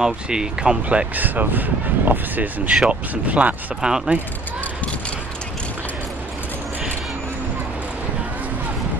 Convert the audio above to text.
Multi-complex of offices and shops and flats apparently.